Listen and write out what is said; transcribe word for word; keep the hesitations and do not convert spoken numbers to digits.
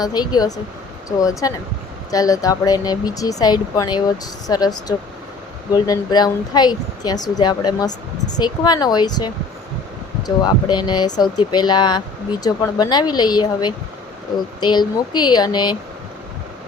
થઈ ગયો છે, જુઓ છે ને. ચાલો તો આપણે એને બીજી સાઈડ પણ એવો જ સરસ જો ગોલ્ડન બ્રાઉન થાય ત્યાં સુધી આપણે મસ્ત શેકવાનો હોય છે. જો આપણે એને સૌથી પહેલાં બીજો પણ બનાવી લઈએ. હવે તો તેલ મૂકી અને.